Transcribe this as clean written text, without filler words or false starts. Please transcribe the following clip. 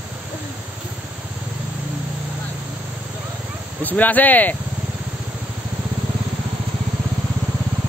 Bismillah sih.